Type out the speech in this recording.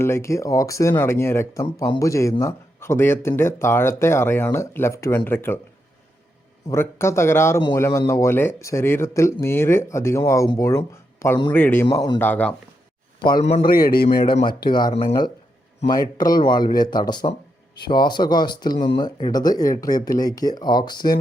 Oxygen അടങ്ങിയ രക്തം pump ചെയ്യുന്ന ഹൃദയത്തിൻ്റെ താഴത്തെ അറയാണ് ലെഫ്റ്റ് വെൻട്രിക്കിൾ. വൃക്ക തകരാറ് മൂലമെന്ന പോലെ ശരീരത്തിൽ നീര് അധികമാകുമ്പോഴും പൾമണറി എഡീമ ഉണ്ടാകാം. പൾമണറി എഡീമയുടെ മറ്റു കാരണങ്ങൾ മൈട്രൽ വാൾവിലെ തടസ്സം, ശ്വാസകോശത്തിൽ നിന്ന് ഇടത് ഏട്രിയത്തിലേക്ക് ഓക്സിജൻ.